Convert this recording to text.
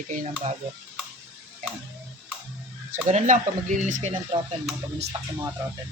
Kayo ng bago. Yan. So, ganun lang pag maglilinis kayo ng throttle, no? Pag stock yung mga throttle.